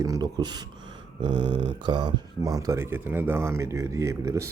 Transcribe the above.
29K bant hareketine devam ediyor diyebiliriz.